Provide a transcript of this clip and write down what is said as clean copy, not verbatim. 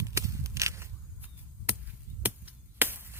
(no speech)